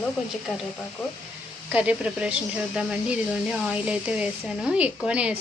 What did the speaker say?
కొంచెం కరివేపాకు. Curry preparation చూద్దామండి. ఇదిగోండి ఆయిల్ అయితే వేసాను, ఎక్కువనే.